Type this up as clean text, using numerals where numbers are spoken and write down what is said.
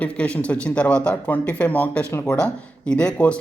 Notifications వచ్చిన తర్వాత 25 మాక్ టెస్ట్లను కూడా ఇదే కోర్సు.